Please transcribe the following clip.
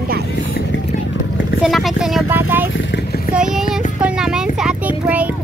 Guys. So nakita niyo ba, guys? So yun yung school namin sa Ate Grade.